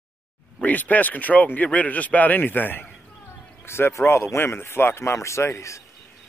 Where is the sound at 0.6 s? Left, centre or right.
Left.